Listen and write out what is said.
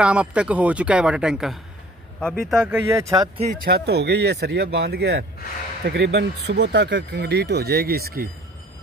काम अब तक हो चुका है वाटर टैंक का? अभी तक ये छत ही छत हो गई है, सरिया बांध गया है, तकरीबन सुबह तक कंक्रीट हो जाएगी इसकी।